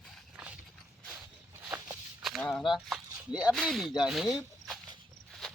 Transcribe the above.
હા હા, લેબડી બીજાની.